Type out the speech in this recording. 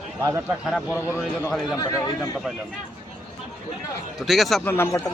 বাজারটা খারাপ বড় বড়, এই জন্য খালি এই দামটা পাইলাম। তো ঠিক আছে, আপনার নাম্বারটা।